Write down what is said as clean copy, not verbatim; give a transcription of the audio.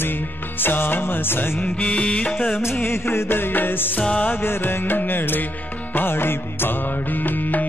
സാമസംഗീതമേ ഹൃദയ സാഗരങ്ങളെ പാടി പാടി.